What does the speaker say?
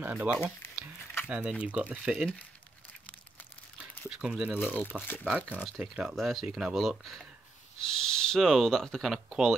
and a white one. And then you've got the fitting, which comes in a little plastic bag, and I'll just take it out there so you can have a look. So that's the kind of quality.